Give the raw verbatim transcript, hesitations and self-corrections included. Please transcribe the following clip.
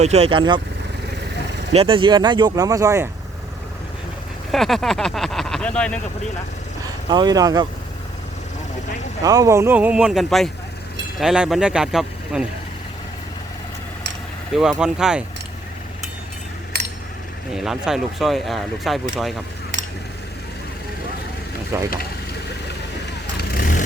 ช่วยๆกันครับ เหลือแต่เสือนายกแล้วมาซอยอะ เดือนหน่อยนึงก็พอดีละ เอาพี่น้องครับ เอาเบานัวหัวมวนกันไป หลายๆบรรยากาศครับมานี่ ถือว่าผ่อนคลาย นี่ร้านไส้ลูกซอยอ่าลูกไส้ผู้ซอยครับ มาซอยกัน